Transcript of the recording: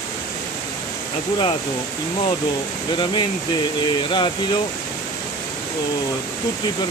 Ha curato in modo veramente rapido tutti i